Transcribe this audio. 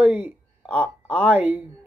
I.